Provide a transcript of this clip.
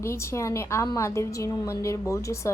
છે અને આ મહાદેવજીનું મંદિર બહુ જ.